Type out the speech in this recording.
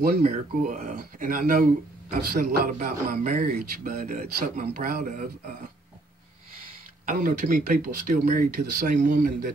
One miracle, and I know I've said a lot about my marriage, but it's something I'm proud of. I don't know too many people still married to the same woman that